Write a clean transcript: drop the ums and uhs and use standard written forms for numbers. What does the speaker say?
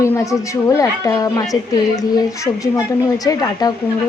রুই মাছের ঝোল, একটা মাছের তেল দিয়ে সবজি মতন হয়েছে, ডাঁটা কুমড়ো।